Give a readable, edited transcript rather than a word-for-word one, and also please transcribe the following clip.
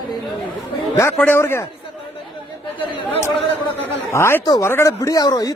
Bag ಕೊಡಿ ಅವ್ರಿಗೆ. ಆಯ್ತು, ಹೊರಗಡೆ ಬಿಡಿ ಅವರು. ಈ.